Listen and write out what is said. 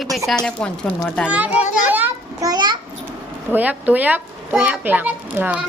પૈસા લે, 500 નોટ આલી. તોય આપ, તોય આપ, તોય આપ, લાવ લાવ.